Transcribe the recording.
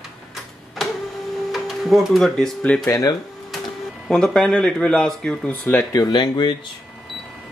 Go to the display panel. On the panel it will ask you to select your language.